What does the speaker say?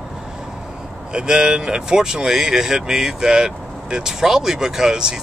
And then, unfortunately, it hit me that it's probably because he